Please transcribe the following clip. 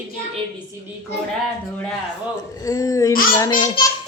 ABCD ઘોડા ધોડાવો. એની માને.